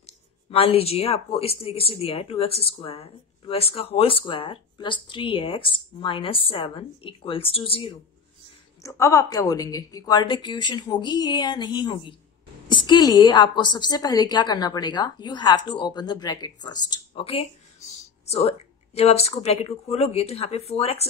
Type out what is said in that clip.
मान लीजिए आपको इस तरीके से दिया है 2x square, 2x का whole square plus 3x minus 7 equals to 0। तो अब आप क्या बोलेंगे कि क्वाड्रेटिक इक्वेशन होगी ये या नहीं होगी? इसके लिए आपको सबसे पहले क्या करना पड़ेगा, you have to open the bracket first. Okay, so जब आप इसको ब्रैकेट को खोलोगे तो यहाँ पे 4x।